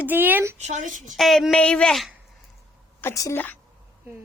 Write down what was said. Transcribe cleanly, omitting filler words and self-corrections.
Sevdiğim Şu an 3-1. Meyve. Atilla.